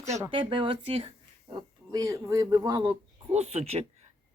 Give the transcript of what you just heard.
Це в тебе оцих вибивало косочок.